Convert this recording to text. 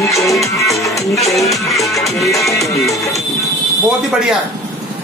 बहुत ही बढ़िया है।